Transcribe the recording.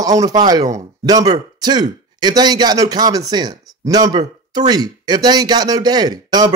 Own a firearm. Number two, if they ain't got no common sense. Number three, if they ain't got no daddy.